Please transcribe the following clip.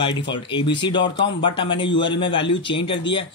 By default abc.com, but मैंने URL में value change कर दी है।